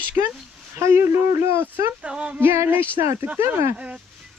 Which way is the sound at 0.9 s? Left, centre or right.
Right.